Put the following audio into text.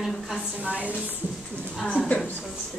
Of a customized.